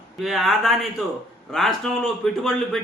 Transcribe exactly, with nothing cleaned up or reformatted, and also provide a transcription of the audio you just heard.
ఆదానీతో రాష్ట్రంలో పెట్టుబడులు పెట్టి.